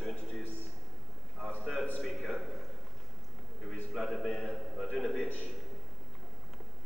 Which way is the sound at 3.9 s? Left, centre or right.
Centre.